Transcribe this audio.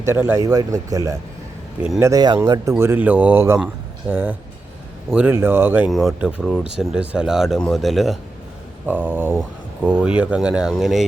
തരാം ലൈവായിട്ട് നിൽക്കല്ലേ. പിന്നെ ദേ അങ്ങോട്ട് ഒരു ലോകം, ഒരു ലോകം ഇങ്ങോട്ട് ഫ്രൂട്ട്സിന്റെ സലാഡ് മുതൽ കോഴിയൊക്കെ അങ്ങനെ അങ്ങനെ.